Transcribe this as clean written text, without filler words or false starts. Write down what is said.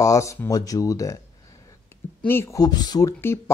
पास मौजूद है। इतनी खूबसूरती।